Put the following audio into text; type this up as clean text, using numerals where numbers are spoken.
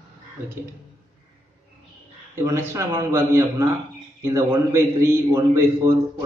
Okay, இப்போ next என்ன பண்ணணும்னு பார்த்தீங்க அப்படின்னா இந்த 1/3, 1/4.